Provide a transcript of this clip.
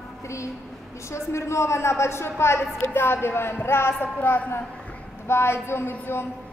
Три. Еще Смирнова на большой палец выдавливаем. Раз, аккуратно. Два, идем, идем.